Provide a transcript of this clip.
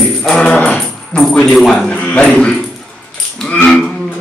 Bukwe nemwana varipi?